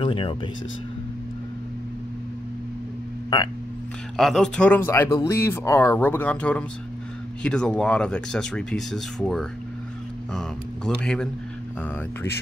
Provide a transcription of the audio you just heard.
Really narrow bases. All right. Those totems, I believe, are Robogon totems. He does a lot of accessory pieces for Gloomhaven. I'm pretty sure.